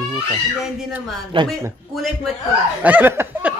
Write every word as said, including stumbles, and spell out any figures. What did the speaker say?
Hindi, hindi naman. May kulay puwet ko lang.